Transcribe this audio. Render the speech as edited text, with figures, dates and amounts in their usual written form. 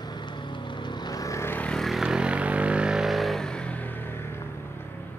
(no speech)